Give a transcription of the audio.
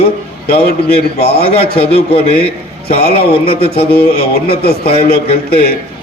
కాబట్టి మీరు బాగా చదువుకొని చాలా ఉన్నత స్థాయిలోకి వెళ్తే.